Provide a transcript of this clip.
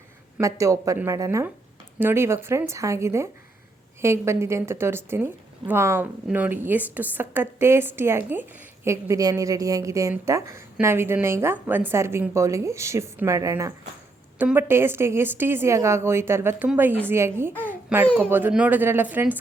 ಮತ್ತೆ ಓಪನ್ ಮಾಡೋಣ. ನೋಡಿ, ಇವಾಗ ಫ್ರೆಂಡ್ಸ್ ಆಗಿದೆ. ಹೇಗೆ ಬಂದಿದೆ ಅಂತ ತೋರಿಸ್ತೀನಿ. ವಾವ್, ನೋಡಿ ಎಷ್ಟು ಸಖತ್ ಟೇಸ್ಟಿಯಾಗಿ ಎಗ್ ಬಿರಿಯಾನಿ ರೆಡಿಯಾಗಿದೆ ಅಂತ. ನಾವಿದನ್ನು ಈಗ ಒಂದು ಸರ್ವಿಂಗ್ ಬೌಲಿಗೆ ಶಿಫ್ಟ್ ಮಾಡೋಣ. ತುಂಬ ಟೇಸ್ಟಿಯಾಗಿ ಎಷ್ಟು ಈಸಿಯಾಗಿ ಆಗೋಯ್ತಲ್ವ? ತುಂಬ ಈಸಿಯಾಗಿ ಮಾಡ್ಕೋಬೋದು. ನೋಡಿದ್ರಲ್ಲ ಫ್ರೆಂಡ್ಸ್.